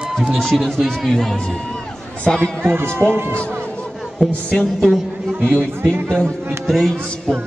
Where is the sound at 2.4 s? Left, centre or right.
Right.